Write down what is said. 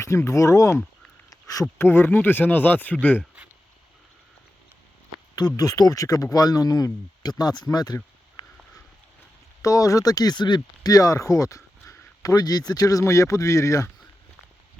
Їхнім двором, щоб повернутися назад сюди. Тут до стовпчика буквально, ну, 15 метрів. Тоже такий собі піар-ход. Пройдіться через моє подвір'я.